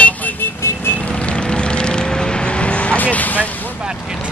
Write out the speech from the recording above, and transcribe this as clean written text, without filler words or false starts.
I get the feeling we're about to get.